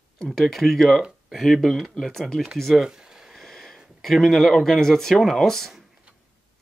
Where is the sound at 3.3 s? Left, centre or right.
Centre.